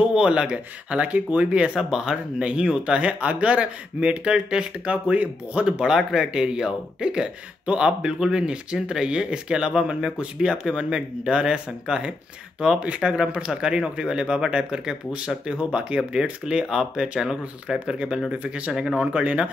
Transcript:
वो अलग है। हालांकि कोई भी ऐसा बाहर नहीं होता है। अगर मेडिकल टेस्ट का कोई बहुत बड़ा क्राइटेरिया हो, ठीक है, तो आप बिल्कुल भी निश्चिंत रहिए। इसके अलावा मन में कुछ भी आपके मन में डर है, शंका है, तो आप इंस्टाग्राम पर सरकारी नौकरी वाले बाबा टाइप करके पूछ सकते हो। बाकी अपडेट्स के लिए आप चैनल को सब्सक्राइब करके bell notification icon on कर लेना।